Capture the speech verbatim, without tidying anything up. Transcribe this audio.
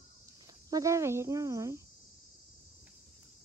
บ่ได้ไปเฮ็ดหยังมัน